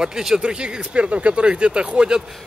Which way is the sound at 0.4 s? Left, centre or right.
Right.